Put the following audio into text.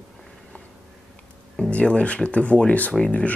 Делаешь ли ты волей свои движения?